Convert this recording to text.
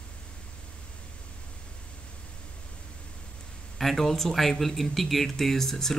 And also I will integrate this